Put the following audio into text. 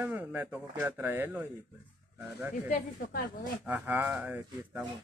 Me tocó que ir a traerlo y pues la verdad que... ¿Y usted se hizo cargo de él? Ajá, aquí estamos.